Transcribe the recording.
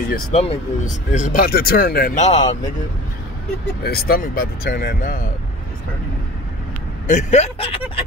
Your stomach is about to turn that knob, nigga. Your stomach about to turn that knob. It's hurting.